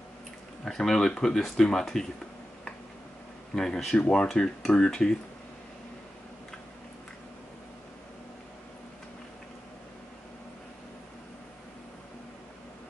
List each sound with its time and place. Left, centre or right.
0.7 s speech: centre
3.5 s speech: centre